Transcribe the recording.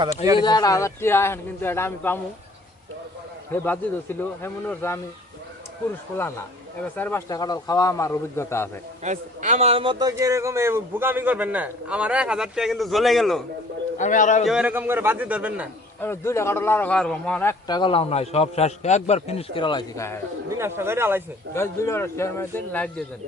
এই যে 1000 টাকা এখন কিন্তু এটা আমি পামু। হে বাজি ছিল, হে মনে হচ্ছে আমি পুরুষ পোলা না, এবার 4-5টা কাঁঠাল খাওয়া আমার অভিজ্ঞতা আছে। আমার মতো কি এরকম বোকামি করবেন না, আমার 1000 টাকা কিন্তু জ্বলে গেল। আমি আরো কেউ এরকম করে বাজি ধরবেন না। এবার দুইটা কাঁঠাল আরো খাওয়ার মন একটা গলাও নাই, সব শেষ, একবার ফিনিশ করে লাইছি খায়। বিনাশ করে আলাইছে। গাছ দুইটা শেয়ার মারি দেন, লাইক দিয়ে দেন।